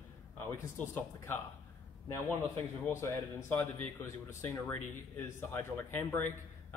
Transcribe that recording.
We can still stop the car. Now, one of the things we've also added inside the vehicle, as you would have seen already, is the hydraulic handbrake.